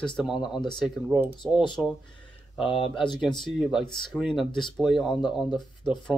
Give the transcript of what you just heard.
System on the second row. Also, as you can see, like screen and display on the front.